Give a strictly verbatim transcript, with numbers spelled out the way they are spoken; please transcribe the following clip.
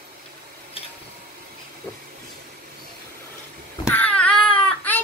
Ah,